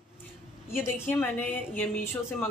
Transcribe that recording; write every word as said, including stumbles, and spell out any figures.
ये देखिए, मैंने ये मीशो से।